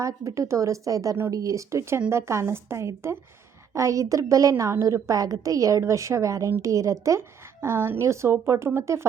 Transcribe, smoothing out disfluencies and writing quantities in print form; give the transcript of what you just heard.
ಹಾಕ್ಬಿಟ್ಟು ತೋರಿಸ್ತಾ ಇದ್ದಾರೆ ನೋಡಿ, ಎಷ್ಟು ಚೆಂದ ಕಾಣಿಸ್ತಾ ಐತೆ. ಇದ್ರ ಬೆಲೆ 400 ರೂಪಾಯಿ ಆಗುತ್ತೆ. 2 ವರ್ಷ ವ್ಯಾರಂಟಿ ಇರುತ್ತೆ. ನೀವು ಸೋಪ್ ಪೌಡ್ರು ಮತ್ತು.